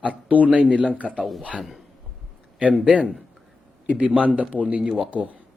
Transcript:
At tunay nilang katauhan. And then, idemanda po ninyo ako.